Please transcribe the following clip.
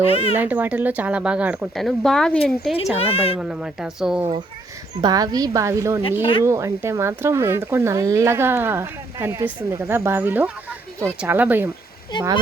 ఇలాంటి వాటిల్లో చాలా బాగా ఆడుకుంటాను. బావి అంటే చాలా భయం అన్నమాట. సో బావిలో నీరు అంటే మాత్రం ఎందుకో నల్లగా కనిపిస్తుంది కదా బావిలో, సో చాలా భయం బావి.